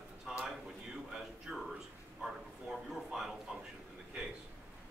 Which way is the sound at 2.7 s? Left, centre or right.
Centre.